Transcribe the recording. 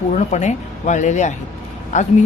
पूर्णपणे वाळलेले आहेत. आज मी.